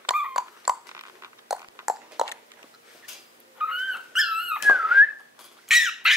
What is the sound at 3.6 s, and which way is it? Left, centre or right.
Dog, centre.